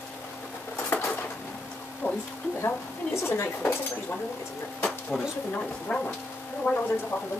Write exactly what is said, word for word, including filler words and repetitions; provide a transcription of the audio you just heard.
Oh, these, what the hell? This is a knife. In case anybody's wondering, it's a knife. What is? This with the knife, the brown one. I don't know why it always ends up off in